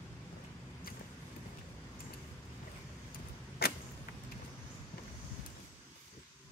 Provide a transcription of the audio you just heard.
(no speech)